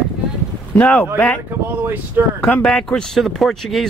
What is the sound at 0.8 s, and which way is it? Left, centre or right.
Speech, centre.